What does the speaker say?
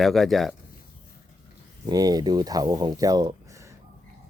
แล้วก็จะ นี่ดูเถาของเจ้า